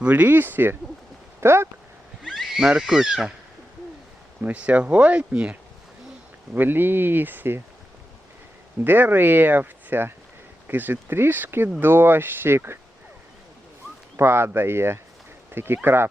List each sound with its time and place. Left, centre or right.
0.0 s speech: right
2.2 s a sound: centre
2.6 s speech: centre
4.4 s speech: right
6.5 s speech: right
8.8 s speech: right
14.2 s speech: right